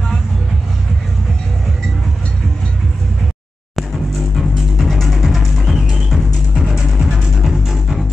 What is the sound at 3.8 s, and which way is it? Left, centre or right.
Music, centre.